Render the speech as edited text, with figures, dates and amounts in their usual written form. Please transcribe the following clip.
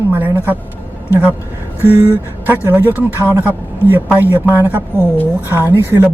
มาแล้วนะครับ คือถ้าเกิดเรายกทั้งเท้านะครับ เหยียบไปเหยียบมานะครับ โอ้โหขานี่คือระ